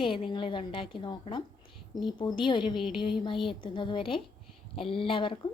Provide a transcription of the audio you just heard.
നിങ്ങളിതുണ്ടാക്കി നോക്കണം. ഇനി പുതിയൊരു വീഡിയോയുമായി എത്തുന്നതുവരെ എല്ലാവർക്കും.